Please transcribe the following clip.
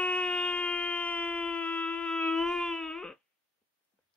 (no speech)